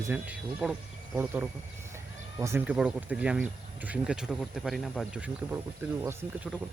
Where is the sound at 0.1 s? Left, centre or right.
Centre.